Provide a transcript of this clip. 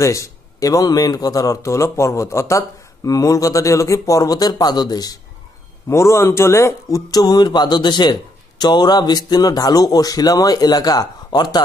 দেশ এবং মেন কথার অর্থ হলো পর্বত, অর্থাৎ মূল কথাটি হলো কি পর্বতের পাদদেশ। মরু অঞ্চলে উচ্চভূমির পাদদেশের চওড়া বিস্তীর্ণ ঢালু ও শিলাময় এলাকা, অর্থাৎ।